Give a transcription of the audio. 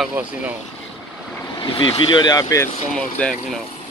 Because, you know, if you video their bed, some of them, you know.